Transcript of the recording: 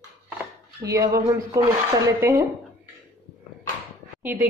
ये अब हम इसको मिक्स कर लेते हैं। ये।